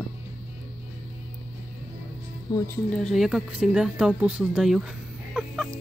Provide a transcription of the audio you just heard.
Очень даже. Я, как всегда, толпу создаю.